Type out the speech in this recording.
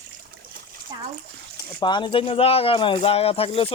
পানি যাই না, জায়গা নাই, জায়গা থাকলে।